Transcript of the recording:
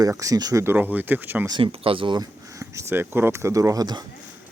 Якось іншою дорогою йти, хоча ми самі показували, що це є коротка дорога до.